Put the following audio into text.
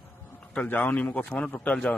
Total ଯାଅନି, ମୋ କଥା ମାନେ, ଟୋଟାଲ ଯାଅନି।